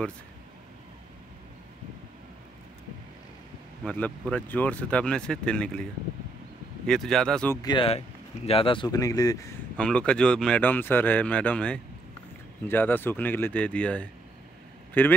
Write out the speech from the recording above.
से, मतलब पूरा जोर से दबने से तेल निकलेगा। ये तो ज़्यादा सूख गया है, ज़्यादा सूखने के लिए हम लोग का जो मैडम सर है, मैडम है, ज़्यादा सूखने के लिए दे दिया है। फिर भी।